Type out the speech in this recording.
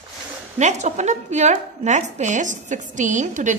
Next, open up your next page 16 today.